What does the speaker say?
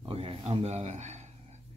Okay, on the